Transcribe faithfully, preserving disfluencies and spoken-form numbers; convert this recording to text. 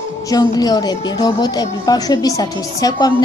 ჟონგლიორები, რობოტები, ბავშვებისათვის ცეკვა.